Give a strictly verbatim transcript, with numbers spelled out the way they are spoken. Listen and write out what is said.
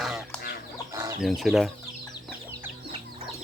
Yan sila.